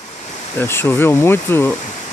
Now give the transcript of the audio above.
Choveu muito.